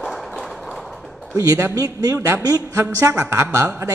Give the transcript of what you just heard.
Quý vị đã biết, nếu đã biết thân xác là tạm bợ, ở đây.